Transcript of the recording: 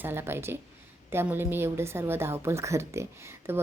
दिसायला पाहिजे, त्यामुळे मी एवढं सर्व धावपळ करते. तर.